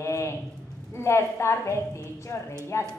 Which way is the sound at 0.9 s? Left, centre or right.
Left.